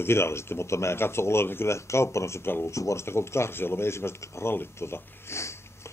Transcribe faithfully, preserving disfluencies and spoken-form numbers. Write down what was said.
Virallisesti, mutta mä katson olevani kyllä kauppanuksen palveluksessa vuodesta kolmekymmentäkahdeksan, jolloin me ensimmäiset rallit tuota,